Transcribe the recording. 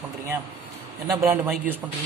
பண்ணுறீங்க, என்ன brand mic use பண்ணுறீங்க?